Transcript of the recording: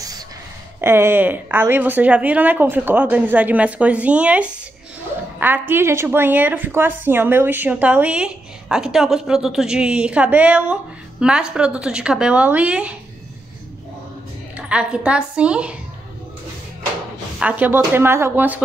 Ali vocês já viram, né, como ficou organizado minhas coisinhas. Aqui, gente, o banheiro ficou assim, ó. Meu lixinho tá ali. Aqui tem alguns produtos de cabelo. Mais produto de cabelo ali. Aqui tá assim. Aqui eu botei mais algumas coisas.